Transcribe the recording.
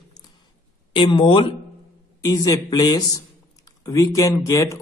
A mall is a place we can get.